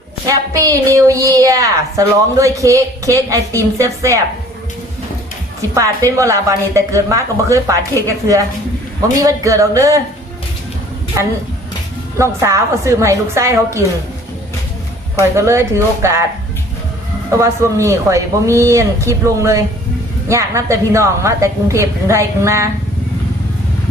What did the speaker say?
Happy New Year ฉลองด้วยเค้ก เค้กไอติมแซ่บๆ สิปาดเป็นบ่ล่ะบาดนี้ แต่เกิดมาก็บ่เคยปาดเค้กจักเทื่อ บ่มีวันเกิดดอกเด้อ อันน้องสาวเขาซื้อมาให้ลูกชายเขากิน ข่อยก็เลยถือโอกาส เพราะว่าช่วงนี้ข่อยบ่มีคลิปลงเลย ยากนำแต่พี่น้องมาแต่กรุงเทพฯ กรุงไทย กรุงนา